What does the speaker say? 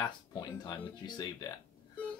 Last point in time that you saved at.